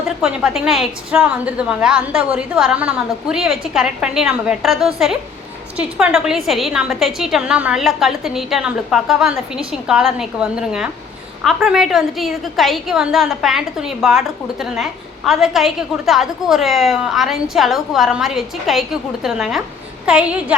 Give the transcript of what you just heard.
கொஞ்சம் பார்த்திங்கன்னா எக்ஸ்ட்ரா வந்துடுதுவாங்க. அந்த ஒரு இது வராமல் நம்ம அந்த குறியை வச்சு கரெக்ட் பண்ணி நம்ம வெட்டுறதும் சரி, ஸ்டிச் பண்ணுறக்குள்ளேயும் சரி, நம்ம தைச்சிட்டோம்னா நல்லா கழுத்து நீட்டாக நம்மளுக்கு பக்காவாக அந்த finishing collar neck வந்துருங்க. அப்புறமேட்டு வந்துட்டு இதுக்கு கைக்கு வந்து அந்த பேண்ட்டு துணியை பார்டர் கொடுத்துருந்தேன். அதை கைக்கு கொடுத்து அதுக்கு ஒரு அரை இன்ச்சு அளவுக்கு வர மாதிரி வச்சு கைக்கு கொடுத்துருந்தேங்க. கையும்.